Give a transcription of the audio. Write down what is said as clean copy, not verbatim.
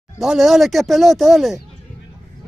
Dale, dale, que es pelota, dale.